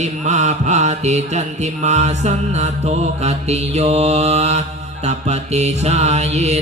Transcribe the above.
Candimā bhāti candimā sannaddho khattiyo tapati jhāyī